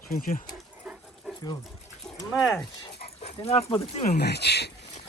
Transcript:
Çünkü şey oldu. Match. Seni atmadık değil mi Match?